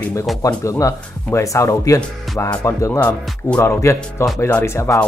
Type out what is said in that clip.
Thì mới có con tướng 10 sao đầu tiên và con tướng UR đầu tiên. Rồi bây giờ thì sẽ vào.